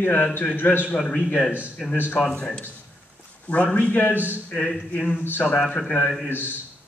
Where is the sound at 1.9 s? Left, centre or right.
Left.